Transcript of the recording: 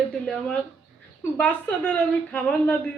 তুলে আমার বাচ্চাদের আমি খাবার না দিয়ে।